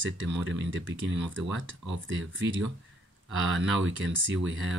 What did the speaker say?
Set the modem in the beginning of the what? Of the video. Now we can see we have.